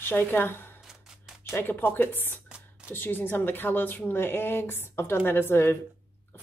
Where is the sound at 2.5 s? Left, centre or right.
Right.